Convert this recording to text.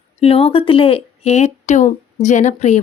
ലോകത്തിലെ ഏറ്റവും ജനപ്രിയ.